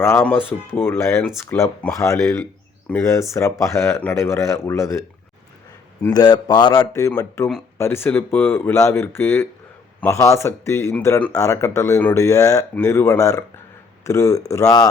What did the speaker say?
Ramasubbu Lions club மஹாலில் மிக சிறப்பாக நடைபெற உள்ளது. இந்த பாராட்டு மற்றும் பரிசளிப்பு விழாவிற்கு மகாசக்தி இந்திரன் அறக்கட்டளையினுடைய நிறுவனர் திரு ரா.